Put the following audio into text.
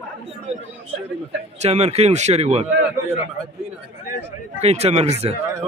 الثمن كاين والشاري والو، كاين الثمن بزاف.